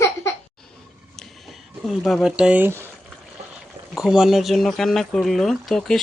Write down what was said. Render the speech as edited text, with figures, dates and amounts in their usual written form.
বাবাটাই ঘুমানোর জন্য কান্না করলো, তোকে।